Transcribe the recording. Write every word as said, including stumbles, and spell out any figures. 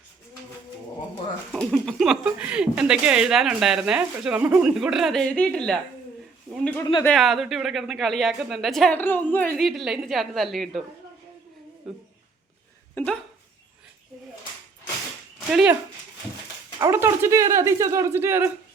എന്തൊക്കെയോ എഴുതാനുണ്ടായിരുന്നേ. പക്ഷെ നമ്മുടെ ഉണ്ണിക്കുട്ടൻ അത് എഴുതിയിട്ടില്ല. ഉണ്ണിക്കുട്ടൻ അതേ ആദ്യട്ട് ഇവിടെ കിടന്ന് കളിയാക്കുന്നുണ്ട്. ചേട്ടനൊന്നും എഴുതിയിട്ടില്ല. ഇന്ന് ചേട്ടൻ തല്ലി കിട്ടും. എന്തോ ചെളിയോ? അവിടെ തുടച്ചിട്ട് കയറ്, അതീച്ച തുടച്ചിട്ട് കയറ്.